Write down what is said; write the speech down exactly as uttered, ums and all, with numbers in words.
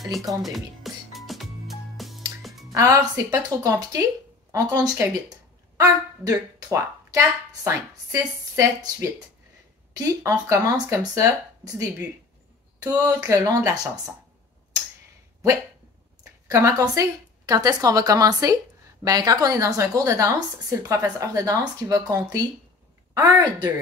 Les comptes de huit. Alors, c'est pas trop compliqué. On compte jusqu'à huit. un, deux, trois, quatre, cinq, six, sept, huit. Puis, on recommence comme ça du début, tout le long de la chanson. Oui. Comment qu'on sait? Quand est-ce qu'on va commencer? Ben, quand on est dans un cours de danse, c'est le professeur de danse qui va compter un, deux,